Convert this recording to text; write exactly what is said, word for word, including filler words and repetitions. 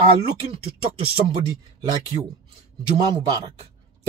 Are looking to talk to somebody like you. Juma Mubarak.